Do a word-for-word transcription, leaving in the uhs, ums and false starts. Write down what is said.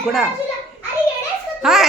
कुडा. हा.